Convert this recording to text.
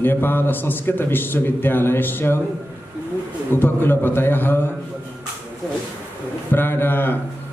नेपाल संस्कृत विश्वविद्यालयस्य उपकुलपतयः प्राडा।